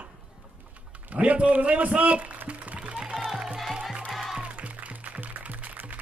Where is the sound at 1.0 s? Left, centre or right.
Right.